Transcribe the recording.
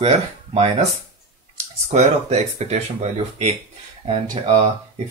Square minus square of the expectation value of A. And if